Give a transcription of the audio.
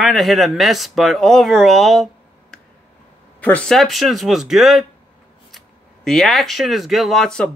Kind of hit and miss, but overall, Perceptions was good. The action is good, lots of